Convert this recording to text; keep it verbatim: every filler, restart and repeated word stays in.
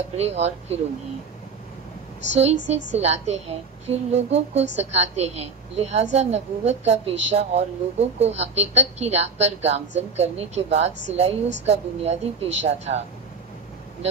कपड़े और फिर उन्हें सुई से सिलाते हैं, फिर लोगों को सिखाते हैं। लिहाजा नबूवत का पेशा और लोगों को हकीकत की राह पर गामज़न करने के बाद सिलाई उसका बुनियादी पेशा था।